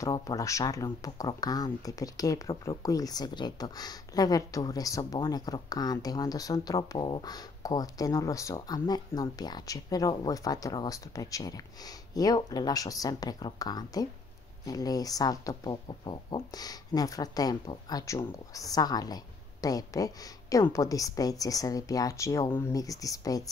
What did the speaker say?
Troppo, lasciarle un po' croccanti, perché è proprio qui il segreto. Le verdure sono buone croccanti, quando sono troppo cotte non lo so, a me non piace, però voi fatelo a vostro piacere. Io le lascio sempre croccanti, le salto poco poco. Nel frattempo aggiungo sale, pepe e un po' di spezie se vi piace. Io ho un mix di spezie.